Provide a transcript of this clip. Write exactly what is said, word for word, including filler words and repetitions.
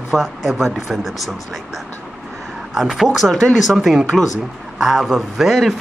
Ever defend themselves like that. And folks, I'll tell you something in closing. I have a very